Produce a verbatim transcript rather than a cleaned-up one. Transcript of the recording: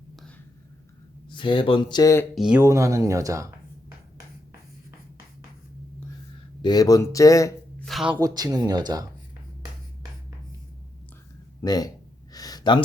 세 번째, 이혼하는 여자. 네 번째, 사고 치는 여자. 네. 남자.